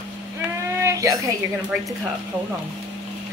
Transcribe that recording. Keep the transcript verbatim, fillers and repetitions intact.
Yeah, okay, you're gonna break the cup. Hold on.